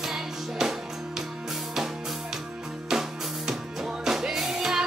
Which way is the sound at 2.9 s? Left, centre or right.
Centre.